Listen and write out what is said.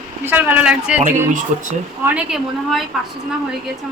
বিশাল ভালো লাগছে। অনেকে উইশ করছে, অনেকে মনে হয় 500 জনা হয়ে গেছে।